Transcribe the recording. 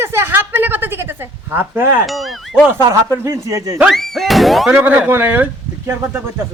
Half প্যান্টের কথা জিজ্ঞাসা। Half pant? ও sir, half pant ফিনছি এই যে। আপনার কথা কোন নাই ওই। কি আর কথা কইতাছ?